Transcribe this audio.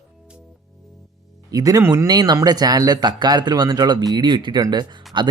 ഇതിന് മുന്നേ നമ്മുടെ ചാനലിൽ തക്കാരത്തിൽ വന്നിട്ടുള്ള വീഡിയോ ഇട്ടിട്ടുണ്ട്. അത്.